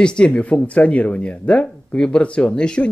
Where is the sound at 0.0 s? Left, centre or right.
Centre.